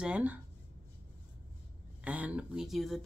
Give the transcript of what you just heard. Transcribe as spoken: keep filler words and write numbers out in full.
In, and we do the